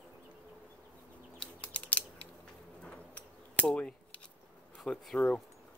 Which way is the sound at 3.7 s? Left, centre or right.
Centre.